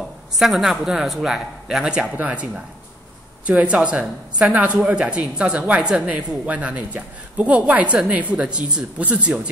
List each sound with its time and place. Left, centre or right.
0.4 s speech: centre